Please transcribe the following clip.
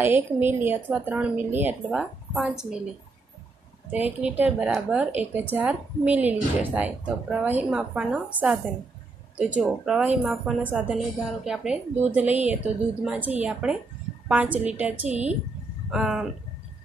1 મિલી અથવા 3 મિલી અથવા 5 મિલી. તો 1 લીટર બરાબર 1000 મિલીલીટર થાય. તો પ્રવાહી માપવાનો સાધન, તો જો પ્રવાહી માપવાના સાધનો, ધારો કે આપણે દૂધ લઈએ તો દૂધમાં જઈએ આપણે 5 લીટર છે.